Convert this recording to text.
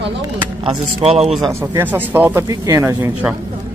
As escolas usam, só tem essas flautas pequenas, gente, ó.